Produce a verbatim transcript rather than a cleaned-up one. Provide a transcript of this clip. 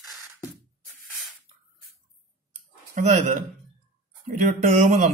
അതായത് ഒരു ടേം.